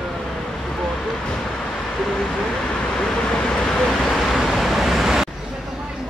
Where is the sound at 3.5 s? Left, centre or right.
Left.